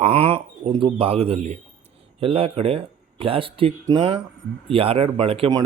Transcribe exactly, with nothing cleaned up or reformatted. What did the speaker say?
ಆ ಒಂದು ಭಾಗದಲ್ಲಿ ಎಲ್ಲ ಕಡೆ ಪ್ಲಾಸ್ಟಿಕ್ಕನ್ನ ಯಾರ್ಯಾರು ಬಳಕೆ ಮಾಡಿ.